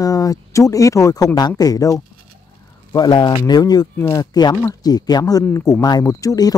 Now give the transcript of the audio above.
chút ít thôi, không đáng kể đâu. Gọi là nếu như kém, chỉ kém hơn củ mài một chút ít.